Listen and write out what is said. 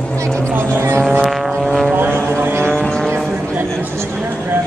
Find a way to different than the same aircraft.